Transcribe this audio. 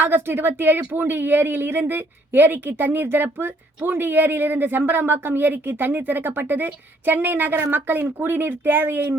August 27 Poondi ஏரியில் இருந்து ஏரிக்கு தண்ணீர் திறப்பு. பூண்டி ஏரியிலிருந்து செம்பரம்பாக்கம் ஏரிக்கு தண்ணீர் திறக்கப்பட்டது. சென்னை நகர மக்களின் குடிநீர் தேவையை